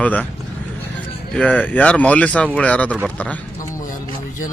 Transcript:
ಹೌದಾ? ಈಗ ಯಾರು ಮೌಲ್ಯ ಸಾಹೇಬ್ಗಳು ಯಾರಾದರೂ ಬರ್ತಾರಾ? ನಮ್ಮ ವಿಜಯ.